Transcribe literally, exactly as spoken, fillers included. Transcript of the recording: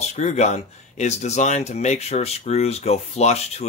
Screw gun is designed to make sure screws go flush to